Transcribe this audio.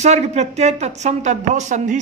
उपसर्ग, प्रत्यय, तत्सम, तद्भव, संधि,